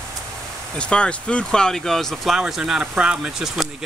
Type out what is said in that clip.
As far as food quality goes, the flowers are not a problem. It's just when they get